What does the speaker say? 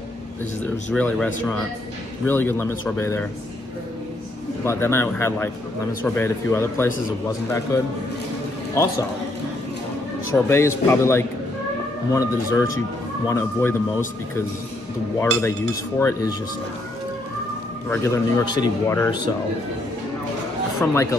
This is the Israeli restaurant. Really good lemon sorbet there. But then I had like lemon sorbet at a few other places. It wasn't that good. Also, sorbet is probably like one of the desserts you want to avoid the most because the water they use for it is just like regular New York City water. So from like a